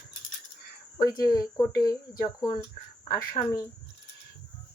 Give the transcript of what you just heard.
ওই যে কোর্টে যখন আসামি।